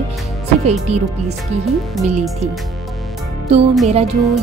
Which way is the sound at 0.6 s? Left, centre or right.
Centre.